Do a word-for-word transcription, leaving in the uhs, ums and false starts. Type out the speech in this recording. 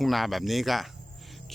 นาแบบนี้ก็